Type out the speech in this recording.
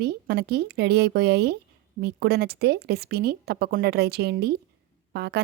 మనకి రెడీ అయిపోయాయి. మీకు కూడా నచ్చితే రెసిపీని తప్పకుండా ట్రై చేయండి. పాకాన్ని.